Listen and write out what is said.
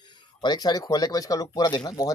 और एक साड़ी खोलने के बाद इसका लुक पूरा देखना, बहुत।